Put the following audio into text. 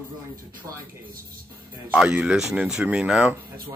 Willing to try cases. And Are you listening to me now? That's why.